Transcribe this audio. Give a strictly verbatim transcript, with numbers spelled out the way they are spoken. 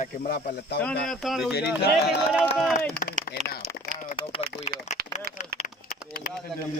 کیمرا په لتاو کا د جلیل لپاره انعام تاڼه ورته وکړه کوی.